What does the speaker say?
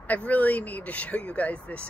I really need to show you guys this